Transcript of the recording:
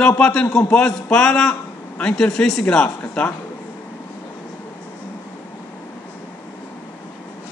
O Pattern Composite para a interface gráfica, tá?